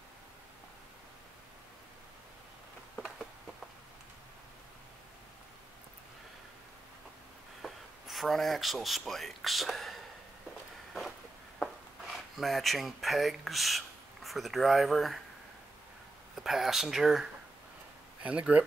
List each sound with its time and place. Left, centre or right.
7.6 s speech: centre
10.9 s a sound: centre
12.1 s speech: centre
16.3 s speech: centre
18.2 s speech: centre